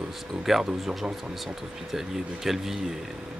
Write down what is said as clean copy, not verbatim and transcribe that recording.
Aux gardes aux urgences dans les centres hospitaliers de Calvi et